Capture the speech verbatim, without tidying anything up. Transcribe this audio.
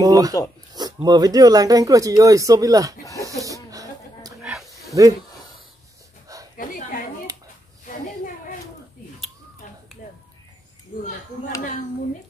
Mo video lang tang ko chi oi sobila. Đi.